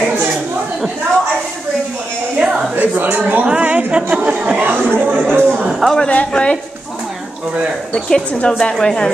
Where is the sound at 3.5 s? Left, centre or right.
Right.